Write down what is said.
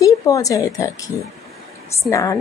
বজায় থাকে। স্নান।